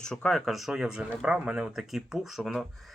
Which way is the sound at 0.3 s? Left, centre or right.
Centre.